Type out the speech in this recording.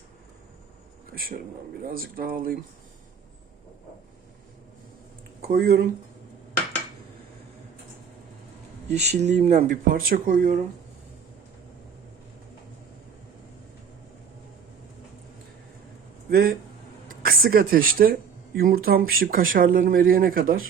Kaşarımdan birazcık daha alayım. Koyuyorum. Yeşilliğimden bir parça koyuyorum. Ve kısık ateşte yumurtam pişip kaşarlarım eriyene kadar.